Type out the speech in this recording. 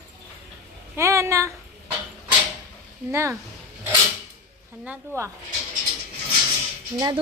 എന്നാ എന്നാ എന്നാ.